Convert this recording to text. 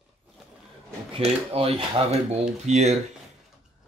Okay, I have a bulb here.